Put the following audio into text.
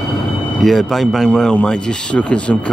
Yeah, bang bang rail, mate. Just look at some.